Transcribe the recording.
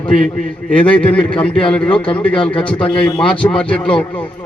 ఏదైతే మీరు committee already committee వాళ్ళు ఖచ్చితంగా ఈ మార్చి బడ్జెట్ లో.